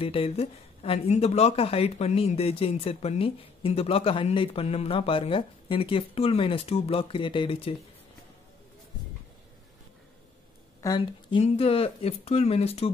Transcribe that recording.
Create ஆயிடுது. And இந்த பிளாக்கை ஹைட் பண்ணி இந்த எஜ்ஜை இன்சர்ட் பண்ணி இந்த பிளாக்கை அன்ஹைட் பண்ணோம்னா பாருங்கள், எனக்கு F12 -2 black create ஆயிடுச்சு. அண்ட் இந்த F12 -2.